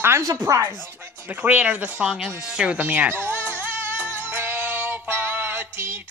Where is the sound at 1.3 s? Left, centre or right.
Right.